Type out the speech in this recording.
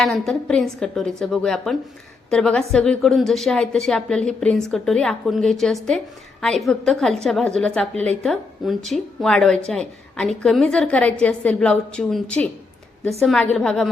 त्यानंतर प्रिन्स कटोरीचं बघूया आपण. तर बघा, सगळीकडून जशी आहे तशी आपल्याला ही प्रिन्स कटोरी आखून घ्यायची असते आणि फक्त खालच्या बाजूलाच आपल्याला इथं उंची वाढवायची आहे. आणि कमी जर करायची असेल ब्लाऊजची उंची, जसं मागील भागामध्ये.